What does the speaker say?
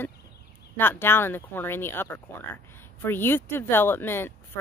Not down in the corner, in the upper corner. For youth development.